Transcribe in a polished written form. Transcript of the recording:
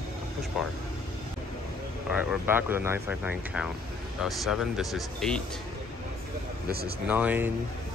A push bar. All right, we're back with a 959 count. That was 7, this is 8, this is 9.